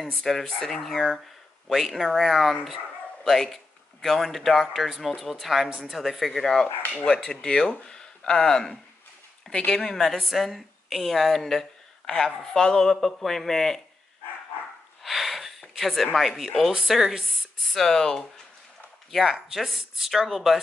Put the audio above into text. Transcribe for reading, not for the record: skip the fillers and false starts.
Instead of sitting here waiting around, like going to doctors multiple times until they figured out what to do. They gave me medicine and I have a follow-up appointment because it might be ulcers. So yeah, just struggle bus.